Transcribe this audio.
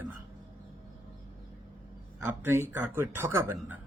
না, আপনি কাউকে ঠকাবেন না।